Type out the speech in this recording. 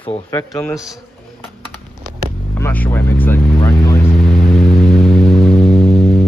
Full effect on this. I'm not sure why it makes that grunt noise.